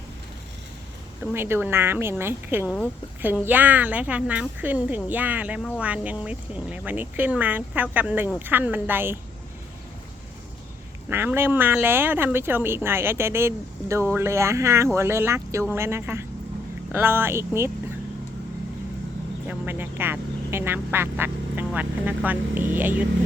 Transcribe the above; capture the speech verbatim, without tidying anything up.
ตุ้มให้ดูน้ำเห็นไหมถึงถึงหญ้าแล้วค่ะ น้ำขึ้นถึงหญ้าแล้วเมื่อวานยังไม่ถึงเลย วันนี้ขึ้นมาเท่ากับหนึ่งขั้นบันได น้ำเริ่มมาแล้วท่านผู้ชมอีกหน่อยก็จะได้ดูเรือห้าหัวเรือลากจูงแล้วนะคะ รออีกนิด ชมบรรยากาศแม่น้ำป่าสักจังหวัดพระนครศรีอยุธ